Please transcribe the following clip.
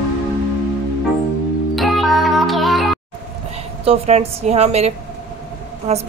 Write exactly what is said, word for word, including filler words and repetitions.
तो फ्रेंड्स यहाँ मेरे हस्बैंड।